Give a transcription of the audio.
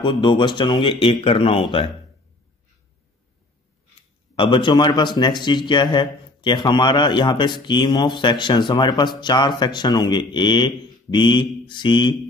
आपको दो क्वेश्चन होंगे, एक करना होता है। अब बच्चों हमारे पास नेक्स्ट चीज क्या है कि हमारा यहाँ पे scheme of sections, हमारे पास चार सेक्शन होंगे, A B C।